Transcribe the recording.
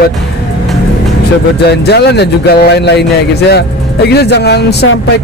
Bisa berjalan-jalan dan juga lain-lainnya guys ya. Ya guys, jangan sampai.